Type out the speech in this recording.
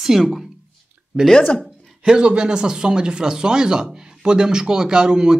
5. Beleza? Resolvendo essa soma de frações, ó, podemos colocar o 1